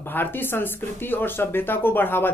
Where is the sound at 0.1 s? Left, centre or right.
Left.